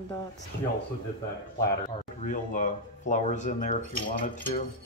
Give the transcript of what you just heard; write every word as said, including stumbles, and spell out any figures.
Dots. She also did that platter. Real uh, flowers in there if you wanted to.